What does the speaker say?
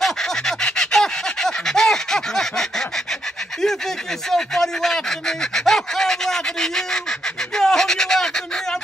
You think you're so funny laughing at me? I'm laughing at you. No, you're laughing at me. I'm